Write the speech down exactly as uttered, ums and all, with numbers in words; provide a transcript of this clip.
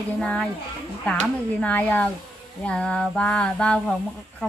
Chị Mai, thông cảm đi chị Mai ơi. Giờ ba ba không không.